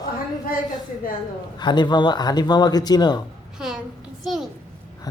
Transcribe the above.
হানিফ ভাইয়ের কাছে দেওয়া যাবো। হানিফ মামা, হানিফ মামাকে চিনো? হ্যাঁ, চিনি।